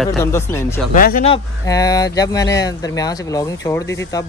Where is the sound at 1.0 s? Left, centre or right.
Left.